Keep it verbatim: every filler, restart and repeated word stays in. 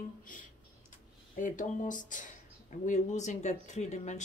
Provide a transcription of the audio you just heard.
It almost, we're losing that three-dimensional.